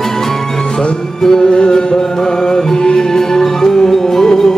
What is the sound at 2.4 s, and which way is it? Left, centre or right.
Music, left.